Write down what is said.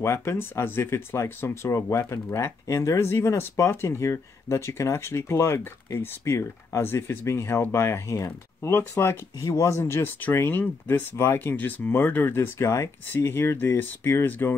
weapons as if it's like some sort of weapon rack. And there's even a spot in here that you can actually plug a spear as if it's being held by a hand. Looks like he wasn't just training. This Viking just murdered this guy. See here, the spear is going